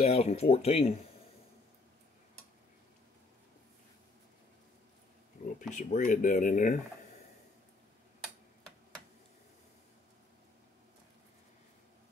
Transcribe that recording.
2014. A little piece of bread down in there.